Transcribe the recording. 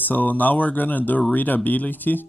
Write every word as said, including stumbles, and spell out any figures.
So now we're gonna do readability.